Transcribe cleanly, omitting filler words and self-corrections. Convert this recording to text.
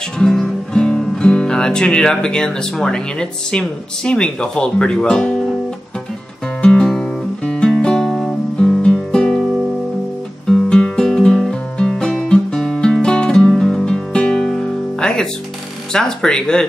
And I tuned it up again this morning, and it's seeming to hold pretty well. I think it sounds pretty good.